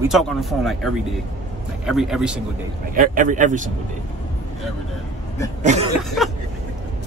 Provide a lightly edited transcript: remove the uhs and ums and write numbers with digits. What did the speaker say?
We talk on the phone like every day. Like every single day. Like every single day. Every day.